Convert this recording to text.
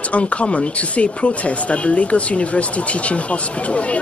Uncommon to see a protest at the Lagos University Teaching Hospital.